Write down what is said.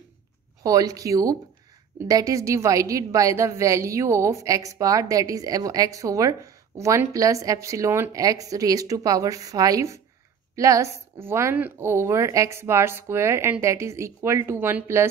whole cube, that is divided by the value of x bar, that is x over 1 plus epsilon x raised to power 5 plus 1 over x bar square, and that is equal to 1 plus.